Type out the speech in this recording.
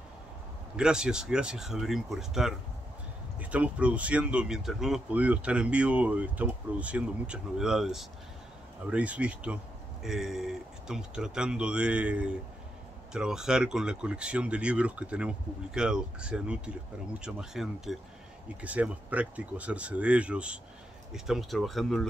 Gracias, gracias, Javerim, por estar. Estamos produciendo, mientras no hemos podido estar en vivo, estamos produciendo muchas novedades. Habréis visto, estamos tratando de trabajar con la colección de libros que tenemos publicados, que sean útiles para mucha más gente y que sea más práctico hacerse de ellos. Estamos trabajando en